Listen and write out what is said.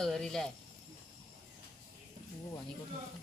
കയറിയില്ലേ? പൂ വാങ്ങിക്കൊടുത്തു.